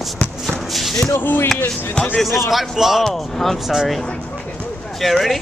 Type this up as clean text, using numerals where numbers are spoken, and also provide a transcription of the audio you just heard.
They know who he is. Obviously, it's my vlog. Oh, I'm sorry. Okay, ready?